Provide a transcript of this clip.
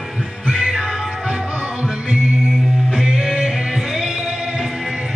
Rain on me. Yeah.